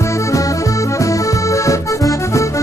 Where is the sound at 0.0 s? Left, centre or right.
Left.